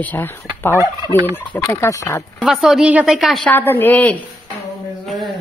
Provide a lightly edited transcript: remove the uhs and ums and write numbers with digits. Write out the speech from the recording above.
Já, o pau dele já tá encaixado. A vassourinha já tá encaixada nele. Não, mas é.